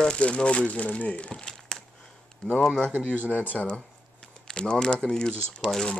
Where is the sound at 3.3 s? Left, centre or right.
Left.